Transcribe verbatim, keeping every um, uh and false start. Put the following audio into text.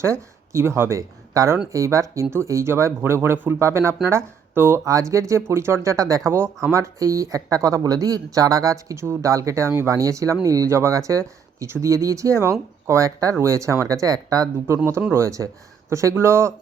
কী হবে, কারণ এইবার কিন্তু এই জবায় ভরে ভরে ফুল পাবেন আপনারা। তো আজকের যে পরিচর্যাটা দেখাবো, আমার এই একটা কথা বলে দিই, চারা গাছ কিছু ডাল কেটে আমি বানিয়েছিলাম, নীল জবা গাছে কিছু দিয়ে দিয়েছি এবং কয়েকটা রয়েছে আমার কাছে, একটা দুটোর মতন রয়েছে। তো সেগুলো।